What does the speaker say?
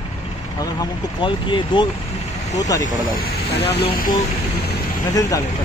अगर हम उनको कॉल किए 2 तारीख पहले हम लोगों को मैसेज डाले।